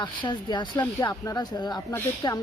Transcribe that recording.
আশ্বাস দিয়ে আসলাম যে আপনাদেরকে আমরা।